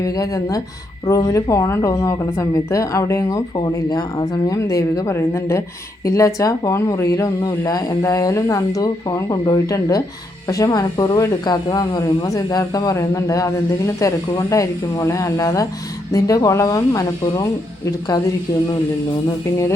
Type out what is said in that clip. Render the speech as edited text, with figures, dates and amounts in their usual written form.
ദേവിക ചെന്ന് റൂമിൽ ഫോണുണ്ടോ എന്ന് നോക്കുന്ന സമയത്ത് അവിടെയെങ്ങും ഫോണില്ല. ആ സമയം ദേവിക പറയുന്നുണ്ട്, ഇല്ല അച്ഛാ, ഫോൺ മുറിയിലൊന്നുമില്ല, എന്തായാലും നന്ദു ഫോൺ കൊണ്ടുപോയിട്ടുണ്ട്, പക്ഷെ മനഃപൂർവ്വം എടുക്കാത്തതാന്ന് പറയുമ്പോൾ സിദ്ധാർത്ഥൻ പറയുന്നുണ്ട്, അതെന്തെങ്കിലും തിരക്ക് കൊണ്ടായിരിക്കും മോളെ, അല്ലാതെ നിന്റെ കോളവൻ മനഃപൂർവ്വം എടുക്കാതിരിക്കുകയൊന്നുമില്ലല്ലോ എന്ന്. പിന്നീട്.